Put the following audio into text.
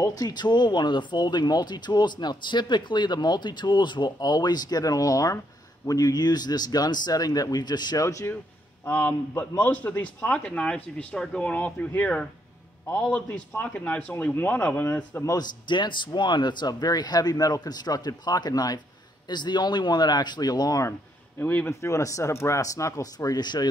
Multi-tool, one of the folding multi-tools. Now, typically the multi-tools will always get an alarm when you use this gun setting that we've just showed you. But most of these pocket knives, if you start going all through here, all of these pocket knives, only one of them, and it's the most dense one, it's a very heavy metal constructed pocket knife, is the only one that actually alarmed. And we even threw in a set of brass knuckles for you to show you.